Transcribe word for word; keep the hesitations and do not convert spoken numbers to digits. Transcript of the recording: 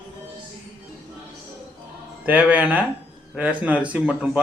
தேவையான ரேஷன் அரிசி மற்றும்.